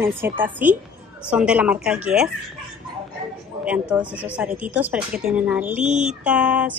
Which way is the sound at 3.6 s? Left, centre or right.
Centre.